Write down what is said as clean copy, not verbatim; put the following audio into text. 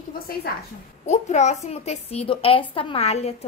O que vocês acham? O próximo tecido é esta malha.